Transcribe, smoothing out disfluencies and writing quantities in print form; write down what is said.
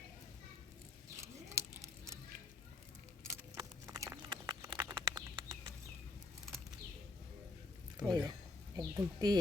এই দেখো, একদম।